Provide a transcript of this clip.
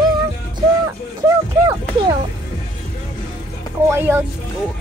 Kill, kill, kill, kill.